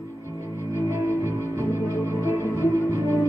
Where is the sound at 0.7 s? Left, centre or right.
Left.